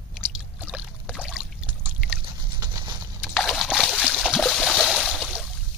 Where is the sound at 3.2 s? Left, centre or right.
Centre.